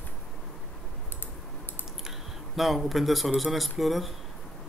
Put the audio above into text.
Now open the Solution Explorer.